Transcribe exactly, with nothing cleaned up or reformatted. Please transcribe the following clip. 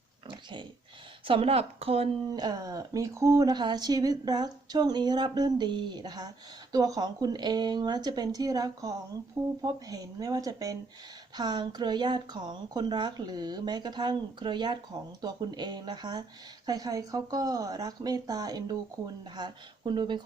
โอเค สำหรับคน มีคู่นะคะ ชีวิตรักช่วงนี้ราบรื่นดีนะคะ ตัวของคุณเองมักจะเป็นที่รักของผู้พบเห็นไม่ว่าจะเป็นทางเครือญาติของคนรักหรือแม้กระทั่งเครือญาติของตัวคุณเองนะคะ ใครๆเขาก็รักเมตตาเอ็นดูคุณนะคะ คุณดูเป็น